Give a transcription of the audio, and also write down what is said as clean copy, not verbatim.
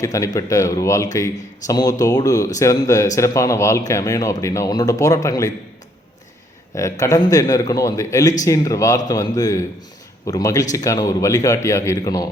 தனிப்பட்ட ஒரு வாழ்க்கை, சமூகத்தோடு சிறந்த சிறப்பான வாழ்க்கை அமையணும் அப்படின்னா உன்னோட போராட்டங்களை கடந்து என்ன இருக்கணும், அந்த எழுச்சின்ற வார்த்தை வந்து ஒரு மகிழ்ச்சிக்கான ஒரு வழிகாட்டியாக இருக்கணும்.